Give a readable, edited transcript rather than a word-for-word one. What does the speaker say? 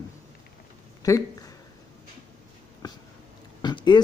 ठीक। ए।